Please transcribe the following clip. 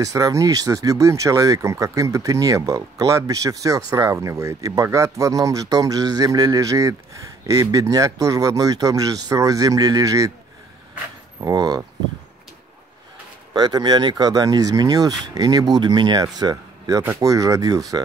Сравнишься с любым человеком, каким бы ты ни был. Кладбище всех сравнивает. И богат в одном же том же земле лежит, и бедняк тоже в одной и том же сырой земле лежит. Вот. Поэтому я никогда не изменюсь и не буду меняться. Я такой же родился.